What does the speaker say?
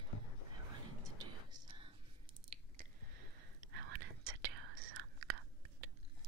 I wanted to do some cupped.